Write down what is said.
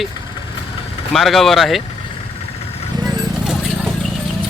मार्गावर आहे.